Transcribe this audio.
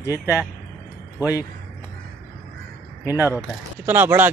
जीतता है वही विनर होता है। कितना बड़ा।